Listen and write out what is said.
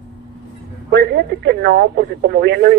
Pues fíjate que no, porque como bien lo